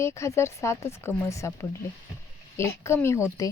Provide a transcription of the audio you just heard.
1007च कमळ सापडले. एक कमी होते.